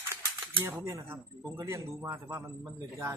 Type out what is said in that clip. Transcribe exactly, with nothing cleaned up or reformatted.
เมียผมเองนะครับ ผมก็เลี้ยงดูมาแต่ว่ามันมันเล่นยา